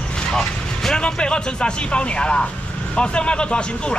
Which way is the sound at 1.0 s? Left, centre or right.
Left.